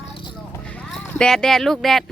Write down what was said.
แดดแดดลูกแดด